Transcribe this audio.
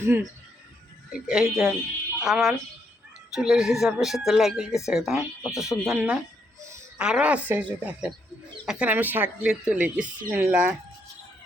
এই দেন আমার চুলের হিসাবের সাথে লেগে গেছে না, কত সুন্দর না? আরও আছে, এই যে দেখেন। এখন আমি শাকগুলি তুলি, বিসমিল্লাহ।